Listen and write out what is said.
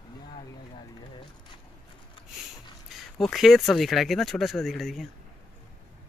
वो खेत सब दिख रहा है, कितना छोटा छोटा दिख रहा है, देखिए।